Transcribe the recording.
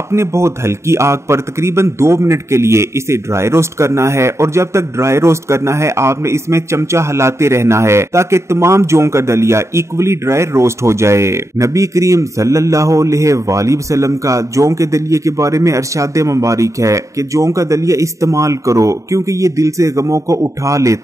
आपने बहुत हल्की आग पर तकरीबन 2 मिनट के लिए इसे ड्राई रोस्ट करना है और जब तक ड्राई रोस्ट करना है आपने इसमें चमचा हिलाते रहना है ताकि तमाम जौ का दलिया equally dry roast हो जाए। नबी करीम सल्लल्लाहु अलैहि वसल्लम का जौ के दलिए के बारे में इरशाद मुबारक है कि जौ का दलिया इस्तेमाल करो क्योंकि ये दिल से गमों को उठा लेता।